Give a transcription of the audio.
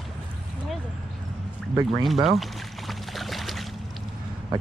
What is it? Big rainbow.